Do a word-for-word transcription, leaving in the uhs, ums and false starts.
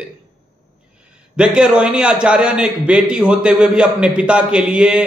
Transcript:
देखिए, रोहिणी आचार्य ने एक बेटी होते हुए भी अपने पिता के लिए।